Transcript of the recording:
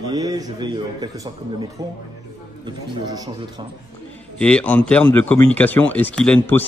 Je vais en quelque sorte comme le métro, et puis je change de train. Et en termes de communication, est-ce qu'il a une possibilité?